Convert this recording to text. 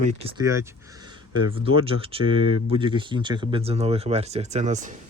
Які стоять в доджах чи будь-яких інших бензинових версіях. Це у нас.